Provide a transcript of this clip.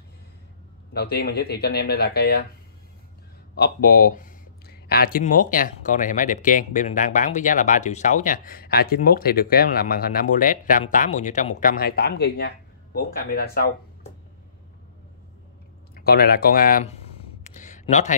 Đầu tiên mình giới thiệu cho anh em đây là cây Oppo A91 nha. Con này thì máy đẹp keng, bên mình đang bán với giá là 3,6 triệu nha. A91 thì được cái là màn hình AMOLED, RAM 8, bộ nhớ trong 128 GB nha, 4 camera sau. Con này là con Note.